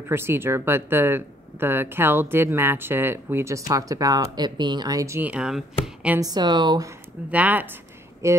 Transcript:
Procedure, but the Kell did match it. We just talked about it being IgM. And so that